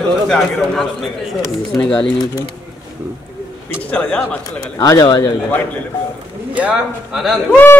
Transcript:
जिसने गाली नहीं खाई। पीछे चला जा, मास्टर लगा ले। आ जाओ आ जाओ। वाइट ले ले। क्या आनंद।